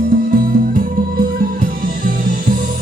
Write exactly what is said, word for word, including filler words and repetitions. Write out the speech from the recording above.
(no speech)